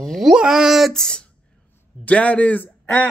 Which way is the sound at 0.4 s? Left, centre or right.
Centre.